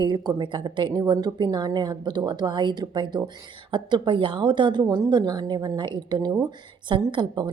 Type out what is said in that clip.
ಹೇಳ್ಕೊಬೇಕಾಗತ್ತೆ. ನೀವು 1 ರೂಪಾಯಿ ನಾಣ್ಯ ಆಗ್ಬೋದು ಅಥವಾ 5 ರೂಪಾಯಿದು, 10 ರೂಪಾಯಿ, ಯಾವುದಾದ್ರೂ ಒಂದು ನಾಣ್ಯವನ್ನು ಇಟ್ಟು ನೀವು ಸಂಕಲ್ಪವನ್ನು.